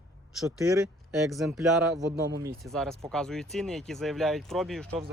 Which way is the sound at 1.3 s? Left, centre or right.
Centre.